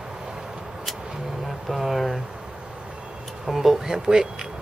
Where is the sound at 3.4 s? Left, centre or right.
Centre.